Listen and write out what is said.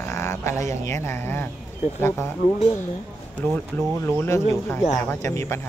บอะไรอย่างเงี้ยนะ แต่เขา แล้วก็ รู้เรื่องนะ รู้เรื่องอยู่ค่ะ รู้เรื่องทุกอย่าง แต่ว่าจะมีปัญหา